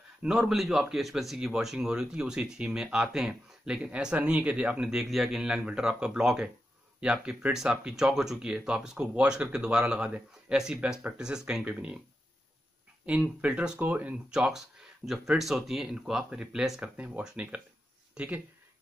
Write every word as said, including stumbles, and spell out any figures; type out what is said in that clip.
Normally जो आपकी H P L C की वॉशिंग हो रही होती है उसी थीम में आते हैं, लेकिन ऐसा नहीं है कि आपने देख लिया कि इनलाइन फिल्टर आपका ब्लॉक है या आपकी फ्रिट्स आपकी चौक हो चुकी है तो आप इसको वॉश करके दोबारा लगा दें। ऐसी बेस्ट प्रैक्टिसेस कहीं पे भी नहीं है। इन फिल्टर्स को, इन चॉक्स जो फिट्स होती हैं, इनको आप रिप्लेस करते हैं, वॉश नहीं करते, ठीक है।